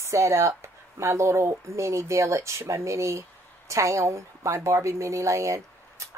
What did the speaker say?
Set up my little mini village, my mini town, my Barbie Miniland.